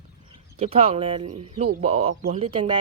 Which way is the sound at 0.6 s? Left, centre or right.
Centre.